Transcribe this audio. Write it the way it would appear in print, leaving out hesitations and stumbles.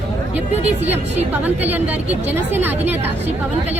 Deputy CM Shri Pawan Kalyan గారికి, జనసేన అధినేత శ్రీ పవన్ కళ్యాణ్.